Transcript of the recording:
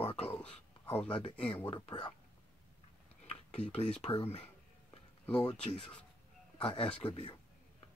I close, I would like to end with a prayer. Can you please pray with me? Lord Jesus, I ask of you.